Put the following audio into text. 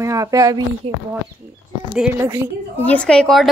यहाँ पे अभी बहुत देर लग रही। ये इसका एक और।